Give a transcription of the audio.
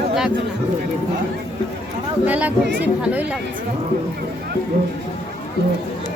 লাগবে না। মেলা ঘুরছি, ভালোই লাগছে।